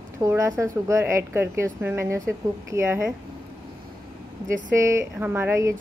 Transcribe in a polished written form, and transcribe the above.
थोड़ा सा sugar add करके उसमें मैंने उसे कुक किया है, जिससे हमारा ये।